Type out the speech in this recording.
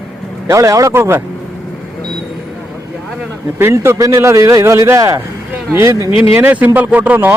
எவ்வளோ எவ்வளோ கொடுக்குற? Pin to pin ಇಲ್ಲ, ಇದೆ, ಇದರಲ್ಲಿದೆ. ನೀನು ಏನೇ ಸಿಂಬಲ್ ಕೊಟ್ರು.